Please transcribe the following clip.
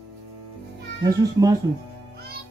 Jesus masu.